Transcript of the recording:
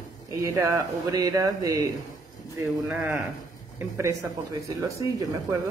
Ella era obrera de una empresa, por decirlo así. Yo me acuerdo.